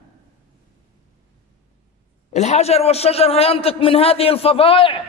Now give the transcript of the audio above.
الحجر والشجر هينطق من هذه الفظائع.